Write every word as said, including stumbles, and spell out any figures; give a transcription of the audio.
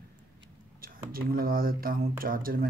Charging लगा देता हूँ। चार्जर में।